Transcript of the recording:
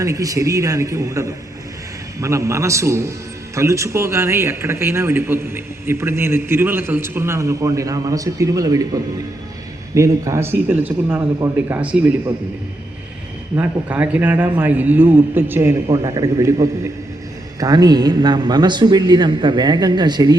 శరీరానికి ఉండదు. మన మనసు తలుచుకోగానే ఎక్కడికైనా వెళ్ళిపోతుంది. ఇప్పుడు నేను తిరుమల తలుచుకున్నాను అనుకోండి, నా మనసు తిరుమల వెళ్ళిపోతుంది. నేను కాశీ తలుచుకున్నాను అనుకోండి, కాశీ వెళ్ళిపోతుంది. నాకు కాకినాడ మా ఇల్లు గుర్తొచ్చాయనుకోండి, అక్కడికి వెళ్ళిపోతుంది. కానీ నా మనసు వెళ్ళినంత వేగంగా శరీరం.